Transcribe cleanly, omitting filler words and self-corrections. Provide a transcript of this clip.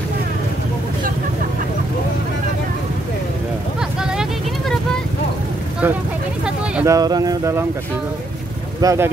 Ya. Pak, kalau yang kayak gini berapa? Kalau yang kayak gini satu aja. Ada orang yang dalam kasih. Udah.